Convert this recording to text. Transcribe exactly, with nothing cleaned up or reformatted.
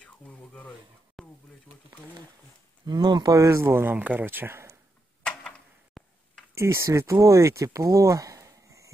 Хуй выгораете. Блять, в эту колодку. Ну, повезло нам, короче. И светло, и тепло.